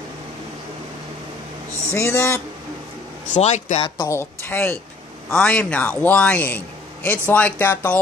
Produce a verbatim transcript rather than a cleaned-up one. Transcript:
See that? It's like that the whole tape. I am not lying. It's like that the whole